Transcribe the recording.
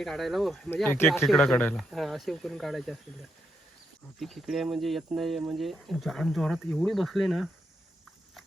काढायला हो, म्हणजे एक एक खेकडा काढायला. हा, असे करून काढायचे असतील तर. मोठी खेकडे म्हणजे येत नाही, म्हणजे जाम जोरात एवढे बसले ना.